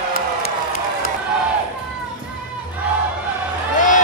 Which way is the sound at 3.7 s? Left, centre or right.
Left.